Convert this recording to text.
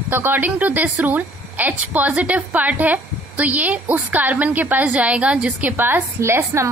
तो according to this rule H positive part है तो ये उस कार्बन के पास जाएगा जिसके पास लेस।